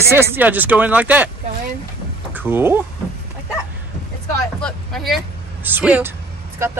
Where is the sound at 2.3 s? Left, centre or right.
Centre.